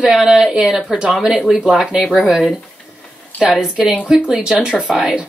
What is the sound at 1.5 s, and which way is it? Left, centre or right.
Speech, centre.